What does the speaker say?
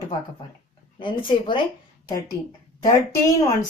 பார்க்க போகிறேன். என்ன செய்ய போகிறேன்? 13 13 1.